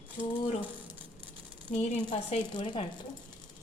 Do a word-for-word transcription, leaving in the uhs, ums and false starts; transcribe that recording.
ಚೂರು ನೀರಿನ ಪಸೆ ಇತ್ತು ಕಾಣ್ತು.